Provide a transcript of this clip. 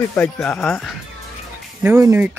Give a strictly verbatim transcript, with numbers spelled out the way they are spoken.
Pai ba. Nu nu.